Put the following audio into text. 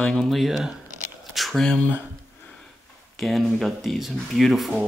On the trim. Again, we got these beautiful